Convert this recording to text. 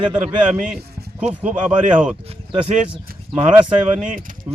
तर्फे आम्ही खूप खूप आभारी आहोत. तसेच महाराज साहेबांनी.